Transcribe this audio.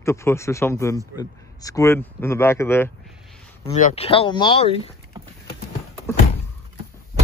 Octopus or something. Squid in the back of there. And we have calamari.